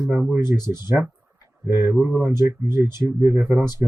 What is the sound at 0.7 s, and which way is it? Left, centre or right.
Speech, right.